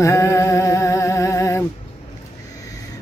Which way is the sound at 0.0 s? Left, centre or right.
Left.